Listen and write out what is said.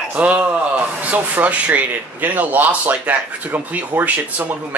Oh, I'm so frustrated. Getting a loss like that to complete horseshit to someone who